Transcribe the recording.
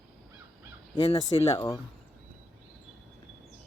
Yan na sila, oh.